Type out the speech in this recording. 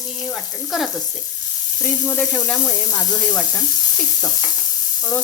मी हे वाटण करत असते. फ्रीजमध्ये ठेवल्यामुळे माझं हे वाटण टिकतं. रोज.